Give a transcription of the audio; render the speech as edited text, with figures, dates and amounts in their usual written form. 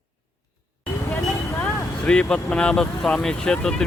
ശ്രീ പത്മനാഭസ്വാമി ക്ഷേത്രത്തിന്.